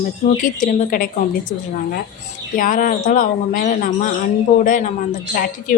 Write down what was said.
நோக்கி திரும்ப கிடைக்கும் அப்படின்னு சொல்கிறாங்க. யாராக இருந்தாலும் அவங்க மேலே நம்ம அன்போடு நம்ம அந்த கிராட்டிடியூட்.